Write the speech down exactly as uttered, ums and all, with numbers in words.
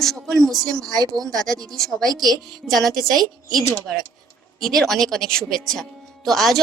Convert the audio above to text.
সকল মুসলিম ভাই বোন, দাদা দিদি সবাইকে জানাতে চাই ঈদ মোবারক, ঈদের অনেক অনেক শুভেচ্ছা। তো আজও।